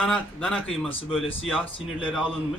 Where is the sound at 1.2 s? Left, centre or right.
Centre.